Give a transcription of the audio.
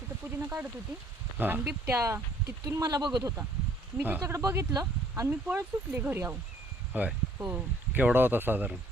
तिथं पुदिना काढत होती आणि बिबट्या तिथून मला बघत होता. मी त्याच्याकडे बघितलं आणि मी पळत सुटले घरी आहो. होय. हो. केवढा होता साधारण?